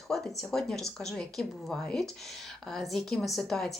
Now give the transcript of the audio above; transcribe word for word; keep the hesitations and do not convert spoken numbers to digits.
Підходить. Сьогодні розкажу, які бувають, з якими ситуаціями.